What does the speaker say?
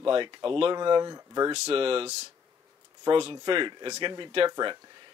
Like aluminum versus frozen food. It's going to be different.